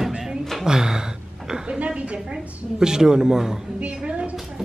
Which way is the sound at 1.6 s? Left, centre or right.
Right.